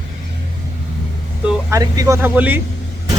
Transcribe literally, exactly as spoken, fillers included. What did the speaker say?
তো আরেকটি কথা বলি।